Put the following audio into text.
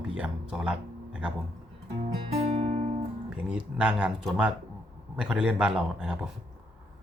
PM สอรักนะครับผม เพลงนี้หน้างานส่วนมากไม่ค่อยได้เล่นบ้านเรานะครับผม